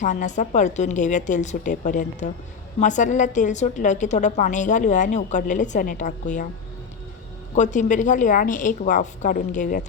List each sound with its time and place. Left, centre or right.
0.0 s a woman's voice: left
7.5 s a woman's voice: left